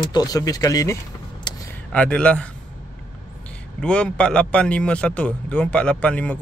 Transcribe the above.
Untuk servis kali ini adalah 24851, 24850.